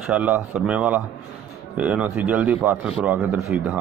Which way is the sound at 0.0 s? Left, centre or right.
Centre.